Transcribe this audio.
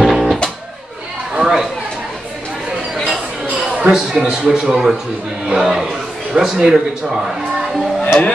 All right. Chris is going to switch over to the resonator guitar.